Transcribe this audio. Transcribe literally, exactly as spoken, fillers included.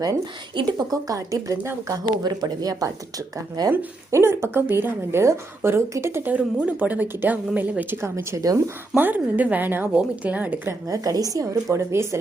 இந்த பக்கம் கார்த்தி பிருந்தாவுக்காக ஒவ்வொரு புடவையாக பார்த்துட்டு இருக்காங்க. இன்னொரு பக்கம் வீரா வந்து ஒரு கிட்டத்தட்ட ஒரு மூணு புடவை கிட்ட அவங்க மேலே வச்சு காமிச்சதும் மாறன் வந்து வேணாம், வாமிட்லாம் எடுக்கிறாங்க. கடைசியாக ஒரு புடவையை.